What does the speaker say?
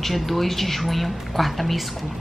Dia 2 de junho, o quarto tá meio escuro.